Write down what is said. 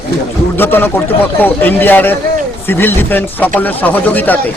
ঊর্ধ্বতন কর্তৃপক্ষ, NDRF, civil defence সকলের সহযোগিতাতে।